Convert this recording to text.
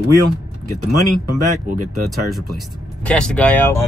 Wheel, get the money, come back, we'll get the tires replaced. Cash the guy out.